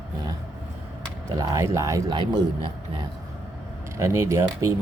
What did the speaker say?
นะ แต่หลายหลายหลายหมื่นนะ แล้วนี่เดี๋ยวปี